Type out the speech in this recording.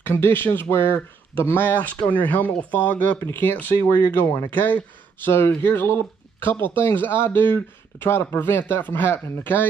conditions where the mask on your helmet will fog up and you can't see where you're going, okay? So here's a little couple of things that I do to try to prevent that from happening, okay?